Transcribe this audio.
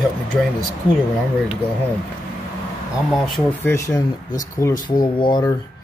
Help me drain this cooler when I'm ready to go home. I'm offshore fishing. This cooler's full of water.